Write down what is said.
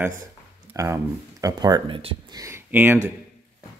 Apartment. And